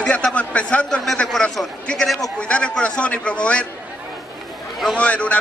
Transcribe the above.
Hoy día estamos empezando el mes del corazón. ¿Qué queremos? Cuidar el corazón y promover una